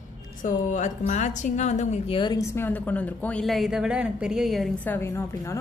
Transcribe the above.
So அதுக்கு மேட்சிங்காக வந்து உங்களுக்கு இயரிங்ஸுமே வந்து கொண்டு வந்திருக்கோம். இல்லை இதை விட எனக்கு பெரிய இயரிங்ஸாக வேணும் அப்படின்னாலும்.